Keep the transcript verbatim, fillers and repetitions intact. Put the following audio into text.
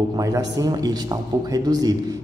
Pouco mais acima e ele está um pouco reduzido.